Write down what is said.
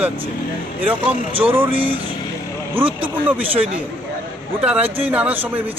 যাচ্ছে। এরকম জরুরি গুরুত্বপূর্ণ বিষয় নিয়ে গোটা রাজ্যেই নানা সময়।